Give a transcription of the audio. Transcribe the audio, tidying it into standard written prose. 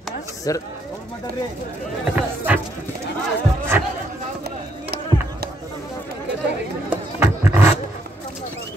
Sir.